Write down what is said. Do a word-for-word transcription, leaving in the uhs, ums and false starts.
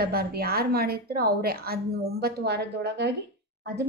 ಬಾರ್ದು, ಯಾರು ಮಾಡಿರ್ತಾರೋ ಅವರೇ ಅದನ್ನ ಒಂಬತ್ತು ವಾರದೊಳಗಾಗಿ ಅದನ್ನು.